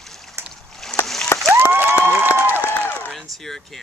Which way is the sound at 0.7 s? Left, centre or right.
Centre.